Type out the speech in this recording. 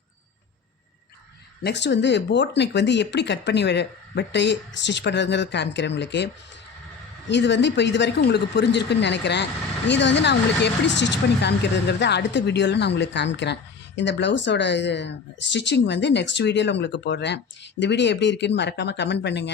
Next வந்து boat neck வந்து எப்படி கட் பண்ணி வெட்டி ஸ்டிச் பண்ணுறதுங்கிறது காமிக்கிறேன் உங்களுக்கு. இது வந்து இப்போ இது வரைக்கும் உங்களுக்கு புரிஞ்சிருக்குன்னு நினைக்கிறேன். இது வந்து நான் உங்களுக்கு எப்படி ஸ்டிச் பண்ணி காமிக்கிறதுங்கிறத அடுத்த வீடியோவில் நான் உங்களுக்கு காமிக்கிறேன். இந்த ப்ளவுஸோட இது ஸ்டிச்சிங் வந்து நெக்ஸ்ட் வீடியோவில் உங்களுக்கு போடுறேன். இந்த வீடியோ எப்படி இருக்குன்னு மறக்காமல் கமெண்ட் பண்ணுங்கள்.